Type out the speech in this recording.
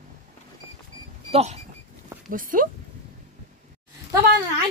تحفة. بصوا طبعا أنا.